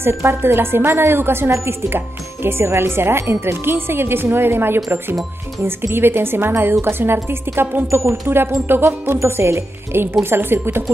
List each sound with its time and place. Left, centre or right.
0.0 s speech: right
9.2 s speech: right
10.3 s speech: right